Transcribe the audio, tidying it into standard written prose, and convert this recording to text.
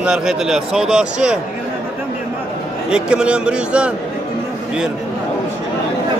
Narx aytilyapti. Savdosi 2 million 100 dan ber.